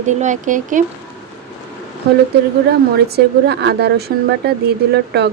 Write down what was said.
দিল একে একে। হলুদের গুঁড়া, মরিচের গুঁড়া, আদা রসুন বাটা দিয়ে দিল টক।